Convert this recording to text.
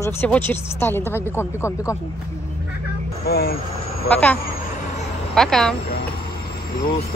Уже все в очередь встали. Давай бегом, бегом, бегом. Пока. Пока.